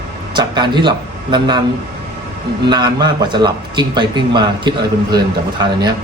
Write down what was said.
จากการที่หลับนานๆนานมากกว่าจะหลับกลิ้งไปกลิ้งมาคิดอะไรเพลินๆแต่พอทานอันเนี้ย